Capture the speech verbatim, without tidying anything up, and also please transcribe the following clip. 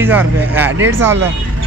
हज़ार रुपये है, डेढ़ साल का।